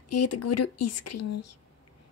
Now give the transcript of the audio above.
Я это говорю искренне.